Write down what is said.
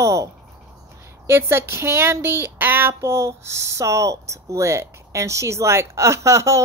It's a candy apple salt lick. And she's like, oh,